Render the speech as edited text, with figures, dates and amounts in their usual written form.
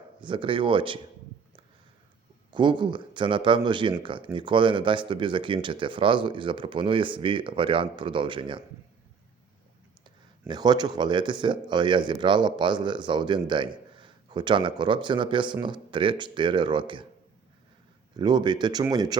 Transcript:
Закрий очі. Google – це, напевно, жінка, ніколи не дасть тобі закінчити фразу і запропонує свій варіант продовження. Не хочу хвалитися, але я зібрала пазли за один день, хоча на коробці написано 3-4 роки. Любий, ти чому нічого?